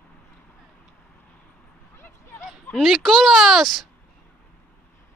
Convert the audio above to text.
Nikolas!